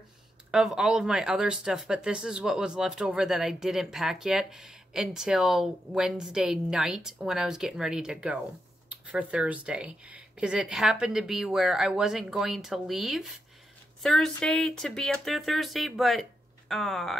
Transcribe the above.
of all of my other stuff, but this is what was left over that I didn't pack yet until Wednesday night when I was getting ready to go for Thursday. Because it happened to be where I wasn't going to leave Thursday to be up there Thursday, but